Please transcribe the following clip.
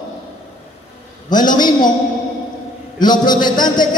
No es lo mismo. Los protestantes.